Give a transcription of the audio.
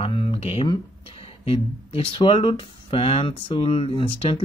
Game. Its Worldwood fans will instantly